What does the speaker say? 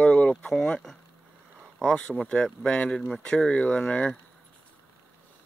Little point. Awesome with that banded material in there.